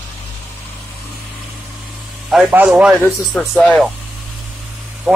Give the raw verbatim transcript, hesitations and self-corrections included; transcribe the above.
Hey, by the way, this is for sale.